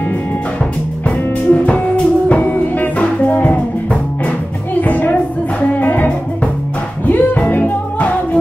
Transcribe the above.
Ooh, it's so bad. It's just so sad. You don't want.